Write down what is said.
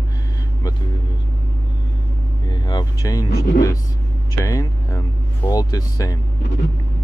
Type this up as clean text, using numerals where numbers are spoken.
But we have changed this chain and fault is same.